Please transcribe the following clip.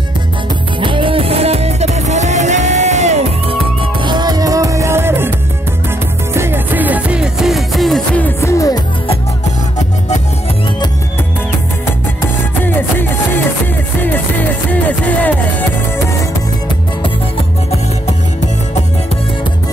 Ahí está la gente más alegre. Vaya, vaya, a ver. Sigue, sigue, sigue, sigue, sigue, sigue, sigue. Sigue, sigue, sigue, sigue, sigue, sigue, sigue, sigue.